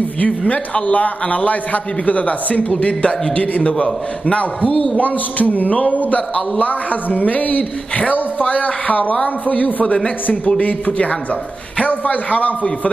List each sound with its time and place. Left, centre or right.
0.5 s a man's voice: left
4.9 s a man's voice: left
11.8 s a man's voice: left